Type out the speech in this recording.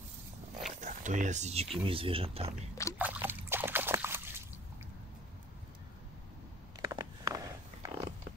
Tak to jest z dzikimi zwierzętami.